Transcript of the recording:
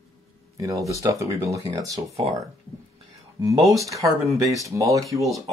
You know, the stuff that we've been looking at so far. Most carbon-based molecules